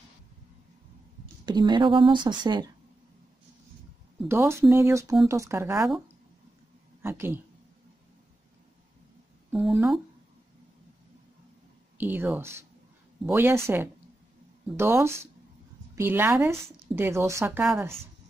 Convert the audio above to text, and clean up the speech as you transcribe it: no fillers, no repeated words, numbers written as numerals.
Primero vamos a hacer dos medios puntos cargados aquí, 1 y 2. Voy a hacer dos pilares de dos sacadas.